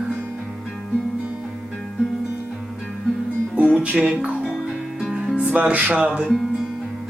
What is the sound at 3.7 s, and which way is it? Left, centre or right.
Music, centre.